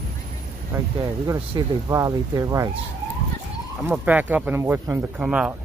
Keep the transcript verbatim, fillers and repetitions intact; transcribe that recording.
Right there. We're gonna see if they violate their rights. I'm gonna back up and I'm waiting for them to come out.